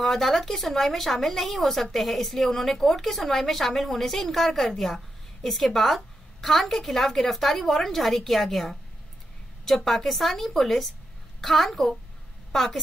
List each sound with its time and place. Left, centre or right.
0.0 s speech: centre